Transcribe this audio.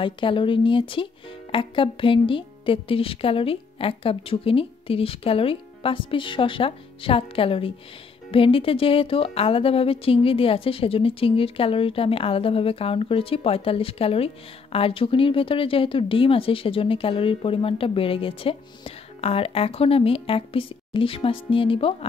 Calorie নিয়েছি। 1 cup ভেন্ডি 33 calorie, 1 cup zucchini 30 calorie, 5 piece শসা 7 ক্যালোরি। ভেন্ডিতে যেহেতু আলাদাভাবে চিংড়ি দেওয়া আছে সেজন্য চিংড়ির ক্যালোরিটা আমি আলাদাভাবে কাউন্ট করেছি 45 ক্যালোরি। আর জুকিনির ভেতরে যেহেতু ডিম আছে সেজন্য ক্যালোরির পরিমাণটা বেড়ে গেছে। আর এখন আমি 1 পিস ইলিশ মাছ নিয়ে নিব।